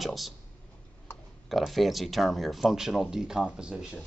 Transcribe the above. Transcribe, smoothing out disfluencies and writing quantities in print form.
Got a fancy term here, functional decomposition.